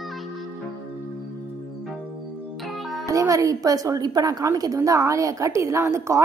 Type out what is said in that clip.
அதே மாதிரி இப்போ நான் காமிக்கிறது வந்து ஆலியா கட். இதெல்லாம் வந்து